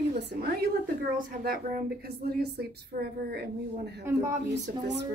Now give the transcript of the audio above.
Listen, why don't you let the girls have that room because Lydia sleeps forever and we want to have the use of this room.